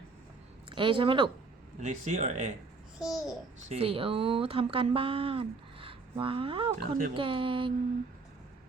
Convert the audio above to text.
A ใช่ไหมลูก Any C or A? C. C. C โอ้ทำการบ้าน ว้าว คนเก่ง